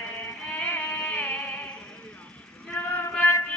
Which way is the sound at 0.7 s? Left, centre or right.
Left.